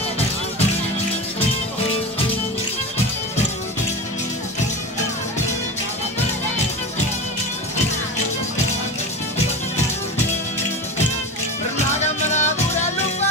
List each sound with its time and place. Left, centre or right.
12.3 s music: left